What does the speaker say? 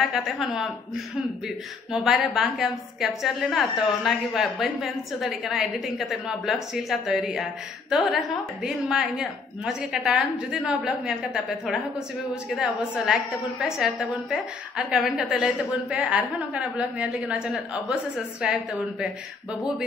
ᱠᱟᱛᱮ ᱦᱚᱸ ᱱᱚᱣᱟ ᱢᱳᱵᱟᱭᱤᱞ ᱨᱮ ᱵᱟᱝ ᱠᱮᱯᱪᱟᱨ ᱞᱮᱱᱟ, ᱛᱚ ᱚᱱᱟᱜᱮ ᱵᱟᱹᱧ ᱢᱮᱱ ᱦᱚᱪᱚ ᱫᱟᱲᱮᱭᱟᱜ ᱠᱟᱱᱟ ᱮᱰᱤᱴᱤᱝ ᱠᱟᱛᱮ ᱱᱚᱣᱟ ᱵᱞᱚᱜ ᱪᱮᱫ ᱞᱮᱠᱟ ᱛᱳᱭᱨᱤᱜᱼᱟ᱾ ᱛᱚ ᱨᱮᱦᱚᱸ ᱫᱤᱱ ᱢᱟ ᱤᱧᱟᱹᱜ ᱢᱚᱡᱽ ᱜᱮ ᱠᱟᱴᱟᱣᱮᱱ᱾ ᱡᱩᱫᱤ ᱱᱚᱣᱟ ᱵᱞᱚᱜ ᱧᱮᱞ ᱠᱟᱛᱮ ᱟᱯᱮ ᱛᱷᱚᱲᱟ ᱦᱚᱸ ᱠᱩᱥᱤ ᱯᱮ ᱵᱩᱡᱽ ᱠᱮᱫᱟ, ᱚᱵᱚᱥᱥᱳᱭ ᱞᱟᱭᱤᱠ ᱛᱟᱵᱚᱱ ᱯᱮ, ᱥᱮᱭᱟᱨ ᱛᱟᱵᱚᱱ ᱯᱮ ᱟᱨ ᱠᱚᱢᱮᱱᱴ ᱠᱟᱛᱮ ᱞᱟᱹᱭ ᱛᱟᱵᱚᱱ ᱯᱮ᱾ ᱟᱨᱦᱚᱸ ᱱᱚᱝᱠᱟᱱᱟᱜ ᱵᱞᱚᱜ ᱧᱮᱞ ᱞᱟᱹᱜᱤᱫ ᱱᱚᱣᱟ ᱪᱮᱱᱮᱞ ᱚᱵᱚᱥᱥᱳᱭ ᱥᱟᱵᱥᱠᱨᱟᱭᱤᱵ ᱛᱟᱵᱚᱱ ᱯᱮ᱾ ᱵᱟᱹᱵᱩ᱾